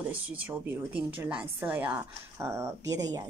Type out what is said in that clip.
的需求，比如定制蓝色呀，别的颜。